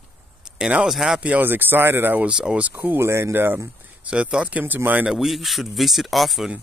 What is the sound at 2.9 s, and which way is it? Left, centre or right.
Speech, right.